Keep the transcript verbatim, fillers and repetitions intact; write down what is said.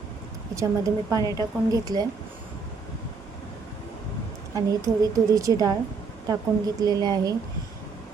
याच्यामध्ये मी पाणी टाकून घेतलं आहे आणि थोडी तुरीची डाळ टाकून घेतलेली आहे.